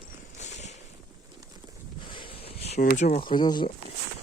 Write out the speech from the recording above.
Sonuca bakacağız.